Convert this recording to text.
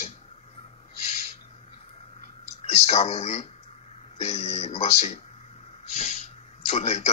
Iska mouri, e m panse tout nèg.